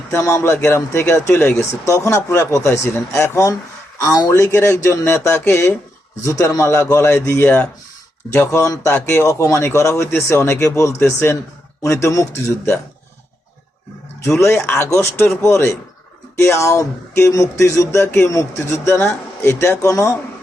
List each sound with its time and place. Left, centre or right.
0.1 s speech: left
6.2 s speech: left
8.9 s speech: left
9.2 s speech: left
14.3 s speech: left